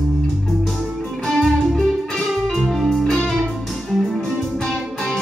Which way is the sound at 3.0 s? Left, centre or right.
Centre.